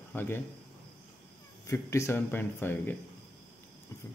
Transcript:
ಹಾಗೆ 57.5ಗೆ.